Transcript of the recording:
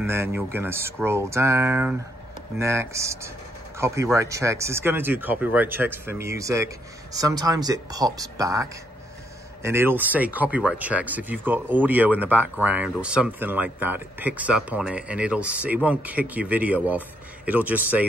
And then you're gonna scroll down, next, copyright checks. It's gonna do copyright checks for music. Sometimes it pops back and it'll say copyright checks. If you've got audio in the background or something like that, it picks up on it and it won't kick your video off. It'll just say